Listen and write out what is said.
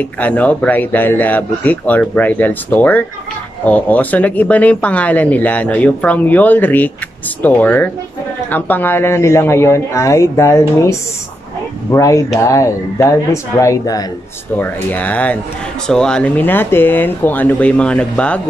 Bridal boutique or bridal store. Oo, so nag-iba na yung pangalan nila, no? Yung from Yolric Store, ang pangalan na nila ngayon ay Dalmis Bridal. Dalmis Bridal Store. Ayan. So, alamin natin kung ano ba yung mga nagbago.